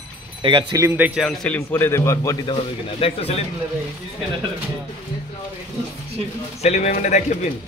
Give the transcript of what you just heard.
এবার সেলিম দেখছে, এখন সেলিম পরে দেখবো আর বডিতে হবে কিনা। দেখতো সেলিম, সেলিম এমনি দেখে পিন।